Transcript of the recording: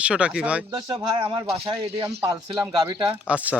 সেটা কি ভাই? উদ্দেশ্য ভাই, আমার বাসায় এটি আমি পালছিলাম গাবিটা। আচ্ছা।